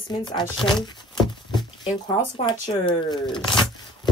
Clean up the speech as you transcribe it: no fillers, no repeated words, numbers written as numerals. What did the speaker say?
Ashe, and Cross Watchers.